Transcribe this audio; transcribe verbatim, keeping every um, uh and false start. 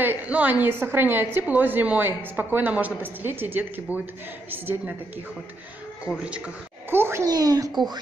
Ну, они сохраняют тепло зимой. Спокойно можно постелить, и детки будут сидеть на таких вот ковричках. Кухни, кухни.